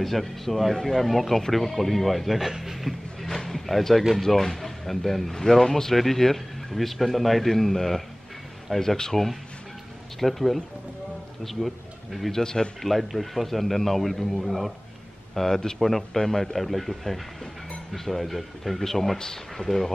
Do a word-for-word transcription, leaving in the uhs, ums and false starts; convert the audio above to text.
Isaac. So I think I'm more comfortable calling you Isaac. Isaac and John. And then we are almost ready here. We spent the night in uh, Isaac's home. Slept well. That's good. We just had light breakfast and then now we'll be moving out. Uh, at this point of time, I'd, I would like to thank Mister Isaac. Thank you so much for the.